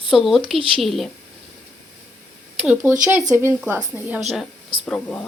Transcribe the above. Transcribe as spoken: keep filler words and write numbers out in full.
Солодкий чилі. І получається, він класний, я вже спробувала.